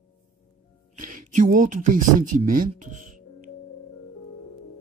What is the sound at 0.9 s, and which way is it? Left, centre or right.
Music, right.